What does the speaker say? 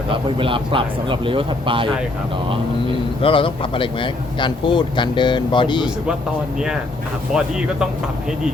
แล้วเป็นเวลาปรับสำหรับเลเวลถัดไป ใช่ครับ เนาะ แล้วเราต้องปรับอะไรอีกไหมการพูดการเดิน body ผมรู้สึกว่าตอนเนี้ย body ก็ต้องปรับให้ดี